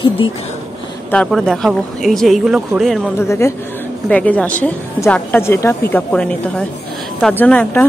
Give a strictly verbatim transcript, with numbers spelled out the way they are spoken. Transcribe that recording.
দিক, তারপরে দেখাবো। এই যে এইগুলো ঘুরে এর মধ্যে থেকে ব্যাগেজ আসে, যারটা যেটা পিক আপ করে নিতে হয়। তার জন্য একটা।